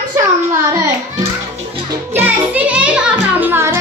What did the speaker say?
Şanları. Gəlsin el adamları.